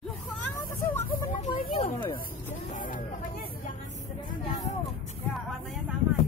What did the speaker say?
Loh, kok aku sih aku menang lagi loh. Ngono ya? Pokoknya jangan warnanya sama.